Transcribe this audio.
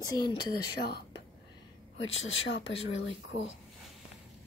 See into the shop, which the shop is really cool.